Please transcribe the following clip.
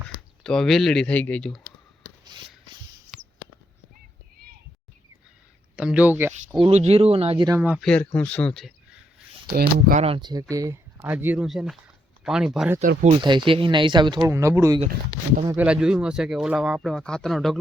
તો આ વેલડી થઈ ગઈ. જો તમે જોવો કે ઓલું જીરું અને આ જીરામાં ફેર શું છે, તો એનું કારણ છે કે આ જીરું છે ને પાણી ભરેતર ફૂલ થાય છે, એના હિસાબે થોડુંક નબળું ગયું. તમે પહેલાં જોયું હશે કે ઓલા આપણે ખાતરનો ઢગલો.